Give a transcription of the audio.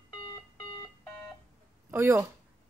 哦哟。